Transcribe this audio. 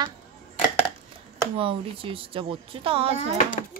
우와, 우리 지우 진짜 멋지다, 재야.